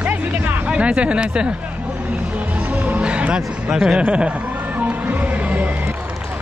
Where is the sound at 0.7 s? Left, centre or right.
Centre.